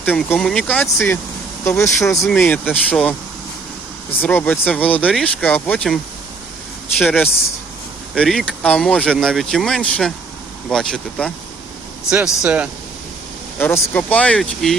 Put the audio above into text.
Тим комунікації, то ви ж розумієте, що зробиться велодоріжка, а потім через рік, а може навіть і менше, бачите, та? Це все розкопають і.